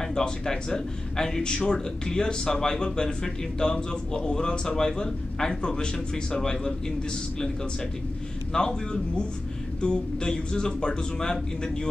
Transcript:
And docetaxel, and it showed a clear survival benefit in terms of overall survival and progression-free survival in this clinical setting. Now we will move to the uses of pertuzumab in the